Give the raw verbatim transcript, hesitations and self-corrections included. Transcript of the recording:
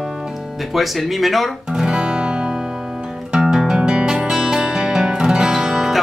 Después el mi menor. Esta